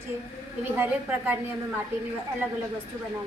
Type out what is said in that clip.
છે. એવી હરેક પ્રકારની અમે માટીની અલગ અલગ વસ્તુ બનાવીએ.